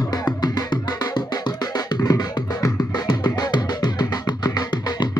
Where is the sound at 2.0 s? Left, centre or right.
Left.